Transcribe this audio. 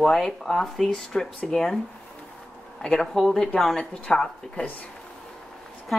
Wipe off these strips again. I got to hold it down at the top because it's kind